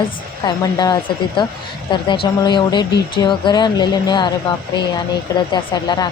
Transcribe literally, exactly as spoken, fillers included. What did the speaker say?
काय मंडळाचं तिथं, तर त्याच्यामुळे एवढे डी जे वगैरे आणलेले नाही, अरे बापरे. आणि इकडं त्या साईडला.